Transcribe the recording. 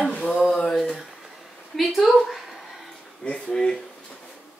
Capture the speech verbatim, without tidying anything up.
I'm bored. Me too. Me three.